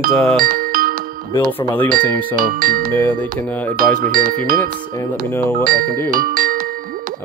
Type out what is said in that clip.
Bill from my legal team, so they can advise me here in a few minutes and let me know what I can do.